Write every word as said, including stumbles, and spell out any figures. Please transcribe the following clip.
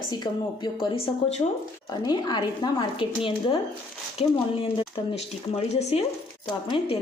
કેપ્સિકમનો ઉપયોગ કરી શકો છો. અને આ રીતના માર્કેટની અંદર કે મોલની અંદર તમને સ્ટીક મળી જશે. તો આપણે તેને